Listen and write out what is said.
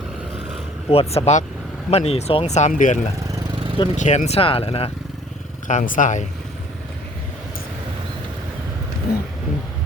ปวดสะบักมานี่2-3 เดือนละ จนแขนชาแล้วนะ ข้างซ้าย